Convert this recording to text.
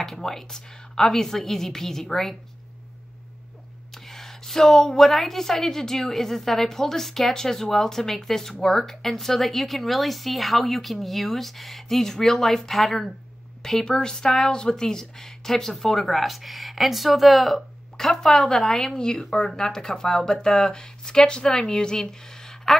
And whites. Obviously easy peasy, right? So what I decided to do is that I pulled a sketch as well to make this work, and so that you can really see how you can use these real life pattern paper styles with these types of photographs. And so the cut file that I am or not the cut file, but the sketch that I'm using